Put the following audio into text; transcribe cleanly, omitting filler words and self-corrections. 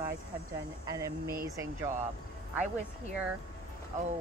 Guys have done an amazing job. I was here, oh,